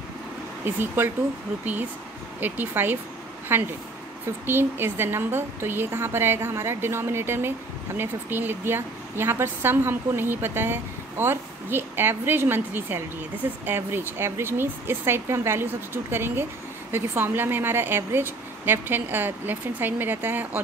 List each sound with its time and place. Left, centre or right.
0.7 s a woman's voice: right
2.4 s a woman's voice: right